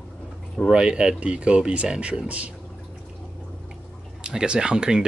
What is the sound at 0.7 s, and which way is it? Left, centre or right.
Speech, centre.